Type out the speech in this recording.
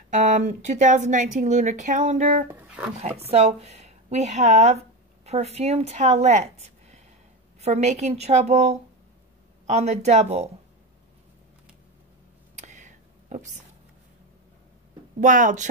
2019 lunar calendar. Okay, so we have perfume towelette for making trouble on the double. Oops. Wild.